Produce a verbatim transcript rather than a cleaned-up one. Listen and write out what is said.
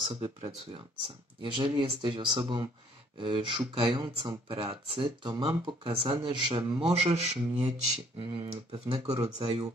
Osoby pracujące. Jeżeli jesteś osobą szukającą pracy, to mam pokazane, że możesz mieć pewnego rodzaju